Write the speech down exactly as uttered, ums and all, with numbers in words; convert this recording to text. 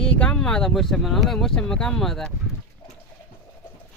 એ કામમાં હતા મોસમમાં, અમે મોસમમાં કામમાં હતા.